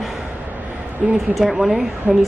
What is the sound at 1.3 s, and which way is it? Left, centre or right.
Speech, centre.